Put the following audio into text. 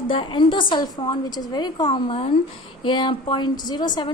The endosulfan, which is very common, 0.07